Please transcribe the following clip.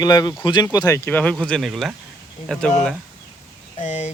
এগুলা খুঁজেন কোথায়, কিভাবে খুঁজেন এগুলা এতগুলা? এই।